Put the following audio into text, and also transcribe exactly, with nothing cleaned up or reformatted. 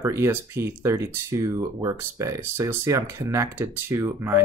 E S P thirty-two workspace. So you'll see I'm connected to my